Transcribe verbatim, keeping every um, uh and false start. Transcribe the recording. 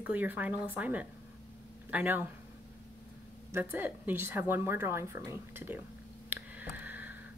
Your final assignment. I know. That's it. You just have one more drawing for me to do.